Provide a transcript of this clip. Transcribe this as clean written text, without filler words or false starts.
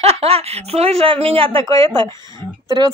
Слышь, а меня такой это трет.